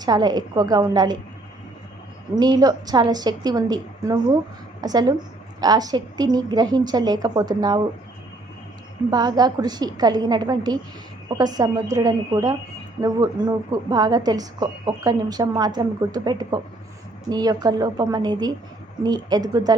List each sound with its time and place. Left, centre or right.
0.0 s a woman's voice: centre
2.3 s a woman's voice: centre
9.0 s a woman's voice: centre